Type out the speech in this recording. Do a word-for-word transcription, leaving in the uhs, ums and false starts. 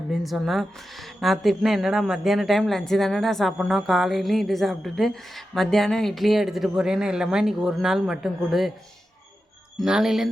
அப்படின்னு சொன்னான். நான் திட்டினேன், என்னடா மத்தியான டைம் லஞ்சு தானடா சாப்பிட்ணும், காலையிலையும் இட்லி சாப்பிட்டுட்டு மத்தியானம் இட்லியே எடுத்துகிட்டு போகிறேன்னு. இல்லைம்மா, இன்றைக்கி ஒரு நாள் மட்டும் கொடு, நாளையிலேருந்து.